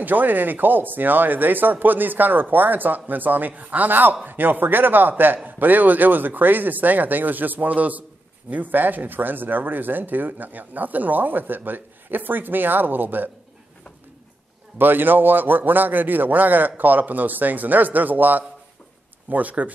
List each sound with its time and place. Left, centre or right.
0.0 s speech: right
14.8 s speech: right